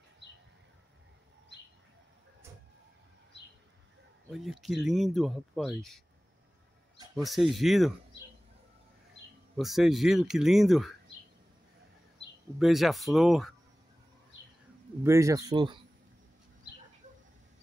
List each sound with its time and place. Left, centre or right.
4.3 s speech: centre
7.2 s speech: centre
9.6 s speech: centre
12.5 s speech: centre
15.0 s speech: centre